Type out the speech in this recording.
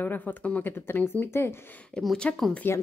Como que te transmite mucha confianza.